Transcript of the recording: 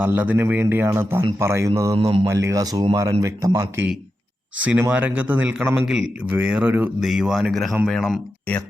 നല്ലതിനു വേണ്ടിയാണ് താൻ പറയുന്നതെന്നും മല്ലിക സുകുമാരൻ വ്യക്തമാക്കി. സിനിമാ രംഗത്ത് നിൽക്കണമെങ്കിൽ വേറൊരു ദൈവാനുഗ്രഹം വേണം.